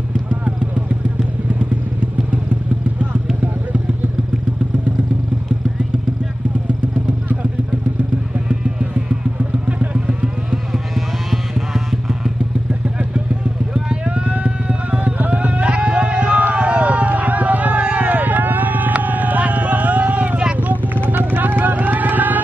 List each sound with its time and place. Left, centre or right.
9.1 s vehicle: right
9.9 s vehicle: right
11.5 s music: centre
13.7 s clip-clop: right
15.0 s music: right
16.5 s a sound: right
20.6 s vehicle: right
21.0 s vehicle: right